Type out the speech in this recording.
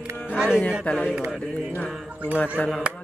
Ade nyatale wadiringa. Ruata.